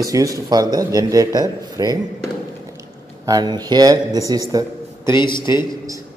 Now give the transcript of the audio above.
Is used for the generator frame, and here this is the 3 stage.